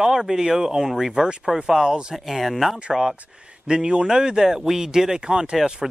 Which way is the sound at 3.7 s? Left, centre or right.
Right.